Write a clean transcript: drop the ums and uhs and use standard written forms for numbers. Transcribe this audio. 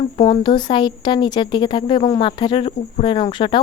বন্ধ সাইডটা নিচের দিকে থাকবে এবং মাথার উপরের অংশটাও।